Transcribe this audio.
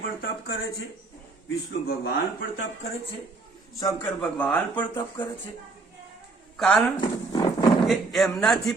પણ તપ કરે છે, વિષ્ણુ ભગવાન પણ તપ કરે છે, શંકર ભગવાન પણ તપ કરે છે. કારણ કે એમનાથી.